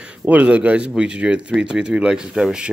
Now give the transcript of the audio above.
What is up, guys? It's Boy 333. Like, subscribe, and share.